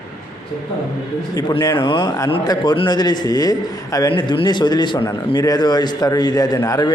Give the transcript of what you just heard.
ఇప్పుడు నేను అంత కొన్ని వదిలేసి అవన్నీ దున్నేసి వదిలేసి ఉన్నాను. మీరు ఏదో ఇస్తారు ఇది అదని. 60.